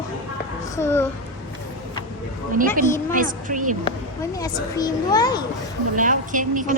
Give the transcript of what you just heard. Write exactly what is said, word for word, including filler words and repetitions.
คือ อันนี้เป็น น่ากินมาก ไอศครีม ไม่มีไอศครีมด้วย หมดแล้วเค้กมี